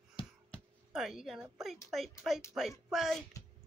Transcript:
Are you gonna bite, bite, bite, bite, bite?